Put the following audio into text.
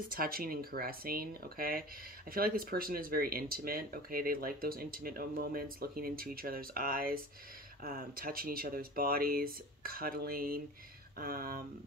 Touching and caressing, okay? I feel like this person is very intimate, okay? They like those intimate moments, looking into each other's eyes, touching each other's bodies, cuddling.